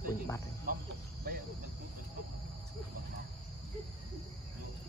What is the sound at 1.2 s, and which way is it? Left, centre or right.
Cricket, right.